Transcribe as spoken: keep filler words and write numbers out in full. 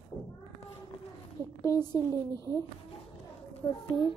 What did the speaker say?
एक पेंसिल लेनी है और फिर।